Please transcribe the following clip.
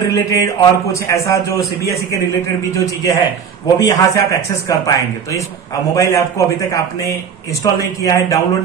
Related और कुछ ऐसा जो सीबीएसई के रिलेटेड भी जो चीजें हैं वो भी यहाँ से आप एक्सेस कर पाएंगे। तो इस मोबाइल ऐप को अभी तक आपने इंस्टॉल नहीं किया है, डाउनलोड।